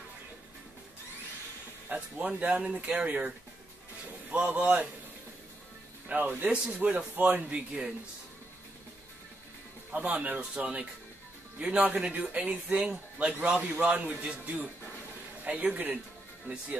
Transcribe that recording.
That's one down in the carrier. So bye-bye. Now this is where the fun begins. Come on, Metal Sonic. You're not gonna do anything like Robbie Rotten would just do. And you're gonna see.